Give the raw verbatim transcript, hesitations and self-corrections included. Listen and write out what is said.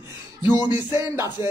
You will be saying that. Uh,